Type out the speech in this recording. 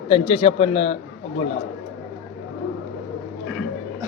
त्यांच्याशी आपण बोलणार आहोत.